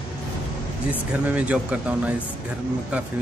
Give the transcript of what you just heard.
जिस घर में मैं जॉब करता हूँ ना, इस घर में काफ़ी।